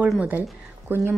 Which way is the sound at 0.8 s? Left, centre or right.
Right.